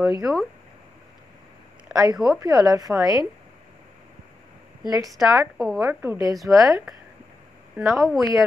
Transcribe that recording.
Are you? I hope you all are fine. Let's start over today's work. Now we are